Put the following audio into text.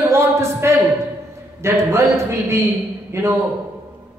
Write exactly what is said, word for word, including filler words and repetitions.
Want to spend. That wealth will be, you know,